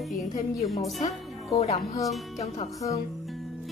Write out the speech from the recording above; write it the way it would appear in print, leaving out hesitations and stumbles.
Chuyện thêm nhiều màu sắc, cô đọng hơn, chân thật hơn.